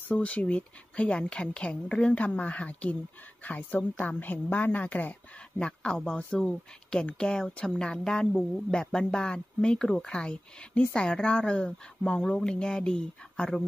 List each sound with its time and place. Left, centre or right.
0.1 s a woman's voice: centre